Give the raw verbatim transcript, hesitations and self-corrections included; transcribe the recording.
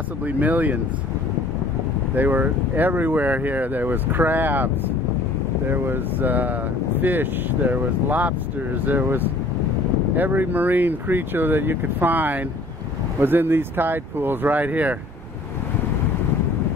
Possibly millions. They were everywhere here. There was crabs, there was uh, fish, there was lobsters, there was every marine creature that you could find was in these tide pools right here.